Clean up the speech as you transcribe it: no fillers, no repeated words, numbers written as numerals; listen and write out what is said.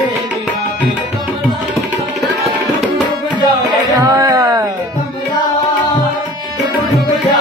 बिना दिल कमला, डुब डुब जावे। हाय। कमला, डुब डुब।